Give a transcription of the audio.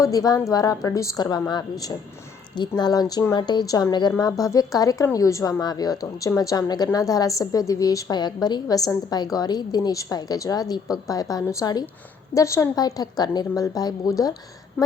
દિવાન દ્વારા પ્રોડ્યુસ કરવામાં આવ્યું છે. ગીતના લોન્ચિંગ માટે જામનગરમાં ભવ્ય કાર્યક્રમ યોજવામાં આવ્યો હતો, જેમાં જામનગરના ધારાસભ્ય દિવ્યેશભાઈ અકબરી, વસંતભાઈ ગોરી, દિનેશભાઈ ગજરા, દીપકભાઈ ભાનુશાળી, દર્શનભાઈ ઠક્કર, નિર્મલભાઈ બોદર.